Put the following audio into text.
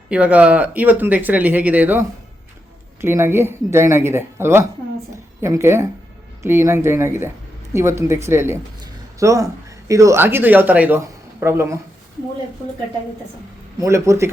ಇವಾಗ ಇವತ್ತೊಂದು ಎಕ್ಸ್ರೇಲಿ ಹೇಗಿದೆ ಇದು? ಕ್ಲೀನಾಗಿ ಜಾಯ್ನ್ ಆಗಿದೆ ಅಲ್ವಾ? ಹಾಂ ಸರ್. MK ಕ್ಲೀನಾಗಿ ಜಾಯ್ನ್ ಆಗಿದೆ ಇವತ್ತೊಂದು ಎಕ್ಸ್ರೇಯಲ್ಲಿ. ಸೊ ಇದು ಆಗಿದ್ದು ಯಾವ ಥರ ಇದು ಪ್ರಾಬ್ಲಮ್ಮು? ಮೂಳೆ ಫುಲ್ ಕಟ್ಟಾಗೈತೆ ಸರ್. ಮೂಳೆ ಪೂರ್ತಿ.